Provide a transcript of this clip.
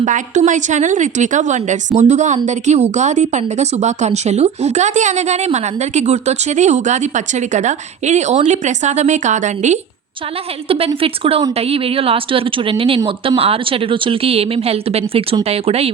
Back to my channel Rithvika wonders. ముందుగా అందరికీ ఉగాది పండుగ శుభాకాంక్షలు. ఉగాది అనగానే మనందరికీ గుర్తొచ్చేది ఉగాది పచ్చడి కదా. ఇది ఓన్లీ ప్రసాదమే కాదండి, చాలా హెల్త్ బెనిఫిట్స్ కూడా ఉంటాయి. ఈ వీడియో లాస్ట్ వరకు చూడండి. నేను మొత్తం 6 చెడు రుచులకి ఏమేమి హెల్త్ బెనిఫిట్స్ ఉంటాయో కూడా ఈ